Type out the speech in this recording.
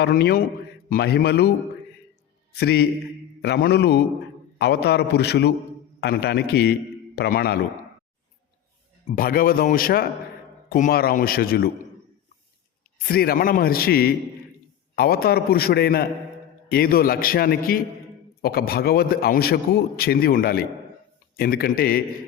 కారుణ్యం, మహిమలు శ్రీ రమణులు అవతార పురుషులు అనటానికి ప్రమాణాలు. భగవదంశ కుమారాంశజులు. శ్రీ రమణ మహర్షి అవతార పురుషుడైన ఏదో లక్ష్యానికి ఒక భగవద్ అంశకు చెంది ఉండాలి. ఎందుకంటే